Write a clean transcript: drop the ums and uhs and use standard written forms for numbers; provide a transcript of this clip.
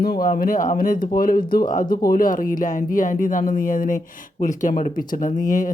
അവന് ഇതുപോലെ അതുപോലും അറിയില്ല. ആൻറ്റി ആൻറ്റി എന്നാണ് നീ അതിനെ വിളിക്കാൻ പഠിപ്പിച്ചിട്ടുള്ളത്. നീ.